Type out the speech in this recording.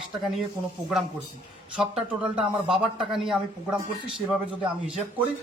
টাকা নিয়ে কোনো প্রোগ্রাম করছি, সবটা টোটালটা আমার বাবার টাকা নিয়ে আমি প্রোগ্রাম করছি, সেভাবে যদি আমি হিসেব করি।